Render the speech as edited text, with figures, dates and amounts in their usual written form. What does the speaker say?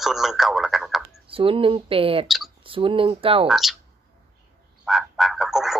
019 แล้วกันครับ 018 019 ปากกับกล